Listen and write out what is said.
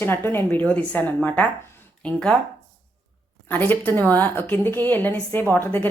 నేను వీడియో తీశాను అనమాట. ఇంకా అదే చెప్తుంది, కిందికి వెళ్ళనిస్తే వాటర్ దగ్గర.